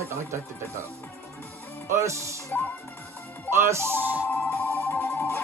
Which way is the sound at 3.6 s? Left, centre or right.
Right.